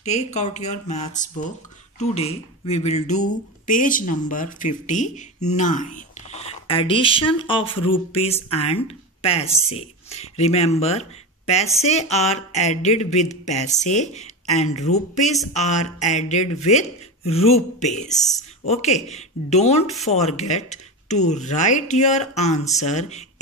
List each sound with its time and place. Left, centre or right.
0.0 s speech: centre